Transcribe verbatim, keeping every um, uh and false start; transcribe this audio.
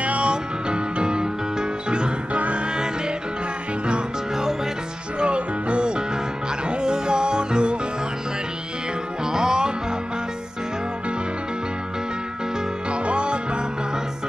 You find everything, don't you know it's true? I don't want no one but you, all by myself, all by myself.